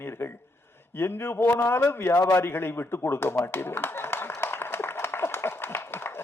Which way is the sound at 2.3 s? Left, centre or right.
Left.